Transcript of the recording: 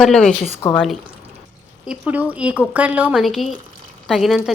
కుక్కర్లో వేసేసుకోవాలి. ఇప్పుడు ఈ కుక్కర్లో మనకి తగినంత